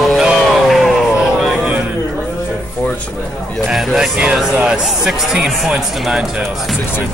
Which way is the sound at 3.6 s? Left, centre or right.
Centre.